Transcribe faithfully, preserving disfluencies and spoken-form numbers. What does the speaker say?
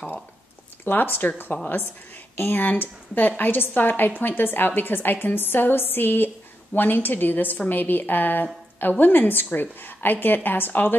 lobster claws. And, but I just thought I'd point this out because I can so see wanting to do this for maybe a, a women's group. I get asked all the